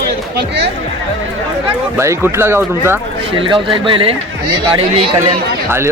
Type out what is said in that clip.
बाई, कुठला गाव तुमचा? शेलगावचा एक बैल आहे आणि एक आडिवली कल्याण. आली.